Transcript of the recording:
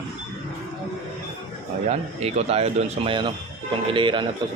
Ayan, ikot tayo doon sa may ano, itong ilera na to.